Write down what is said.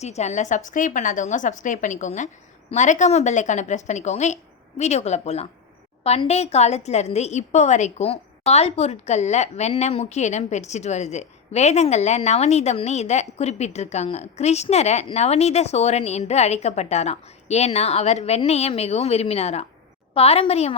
சேனலை சப்ஸ்கிரைப் பண்ணாதவங்க சப்ஸ்கிரைப் பண்ணிக்கோங்க. மறக்காமல் பெல் ஐக்கானை ப்ரெஸ் பண்ணிக்கோங்க. வீடியோக்குள்ளே போகலாம். பண்டைய காலத்துலேருந்து இப்போ வரைக்கும் பால் பொருட்களில் வெண்ணெய் முக்கிய இடம் பெற்றுட்டு வருது. வேதங்களில் நவநீதம்னு இதை குறிப்பிட்டிருக்காங்க. கிருஷ்ணரை நவநீத சோரன் என்று அழைக்கப்பட்டாராம். ஏன்னா அவர் வெண்ணெயை மிகவும் விரும்பினாராம். பாரம்பரியமாக.